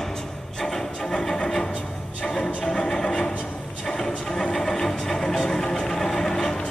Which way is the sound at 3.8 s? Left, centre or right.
Centre.